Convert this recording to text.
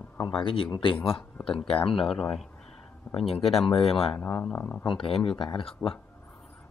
Không phải cái gì cũng tiền quá, có tình cảm nữa rồi, có những cái đam mê mà nó không thể miêu tả được quá.